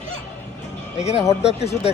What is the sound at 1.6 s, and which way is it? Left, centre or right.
Speech, left.